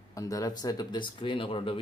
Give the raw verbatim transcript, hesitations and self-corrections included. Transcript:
On the left side of the screen or the